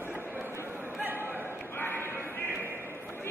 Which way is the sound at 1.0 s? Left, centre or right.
Right.